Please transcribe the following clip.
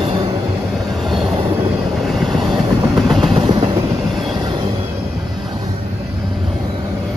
(no speech)